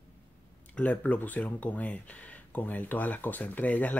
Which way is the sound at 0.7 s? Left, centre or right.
Left.